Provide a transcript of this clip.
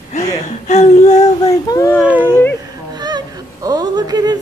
Yeah. Hello, my boy. Hi. Oh, look at his.